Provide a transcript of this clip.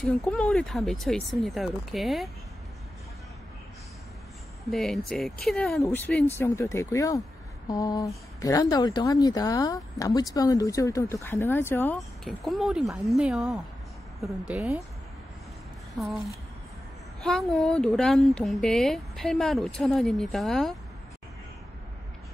지금 꽃망울이 다 맺혀 있습니다. 이렇게. 네, 이제 키는 한 50cm 정도 되고요. 베란다 월동합니다. 나무지방은 노지 월동도 가능하죠. 이렇게 꽃망울이 많네요. 그런데 황호 노란 동백 85,000원입니다.